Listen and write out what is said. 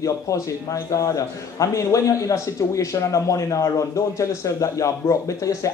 The opposite, my God. I mean, when you're in a situation and the money now run, don't tell yourself that you're broke. Better you say,